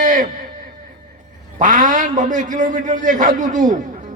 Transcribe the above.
પાન 2 kilometre દેખાતું હતું.